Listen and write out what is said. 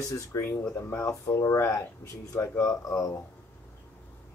Mrs. Green with a mouthful of rat, and she's like, uh-oh.